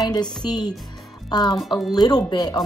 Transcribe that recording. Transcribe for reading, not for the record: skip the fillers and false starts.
Of see a little bit.